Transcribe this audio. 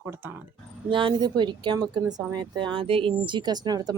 കൊടുത്താൽ മതി. ഞാനിത് പൊരിക്കാൻ വെക്കുന്ന സമയത്ത് ആദ്യം ഇഞ്ചി കഷ്ണം എടുത്ത്.